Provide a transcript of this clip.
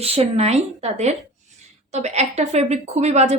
নাই তাদের। তবে একটা ফেব্রিক খুবই বাজে।